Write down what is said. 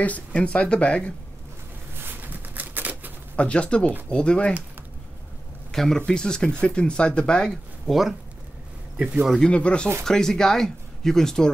Inside the bag, adjustable all the way. Camera pieces can fit inside the bag, or if you're a universal crazy guy, you can store